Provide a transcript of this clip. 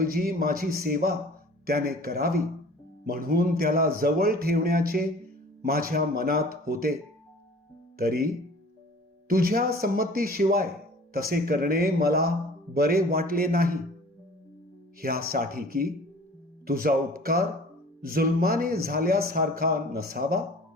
माझी सेवा त्याने करावी म्हणून त्याला जवळ ठेवण्याचे माझ्या मनात होते, तरी तुझ्या संमतीशिवाय तसे करणे मला बरे वाटले नाही, ह्यासाठी की तुझा उपकार जुलमाने झाल्यासारखा नसावा.